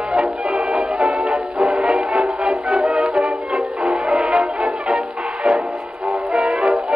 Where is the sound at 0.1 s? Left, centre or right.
Centre.